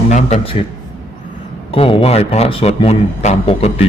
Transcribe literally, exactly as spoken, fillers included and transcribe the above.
น้ำกันเสร็จ ก็ไหว้พระสวดมนต์ตามปกติ